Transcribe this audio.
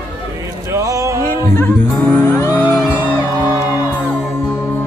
And I.